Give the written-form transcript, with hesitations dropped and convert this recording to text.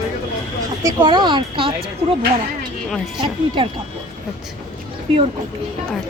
হাতে করা আর কাজ পুরো ভরা। 1 মিটার কাপড়। Pure cotton.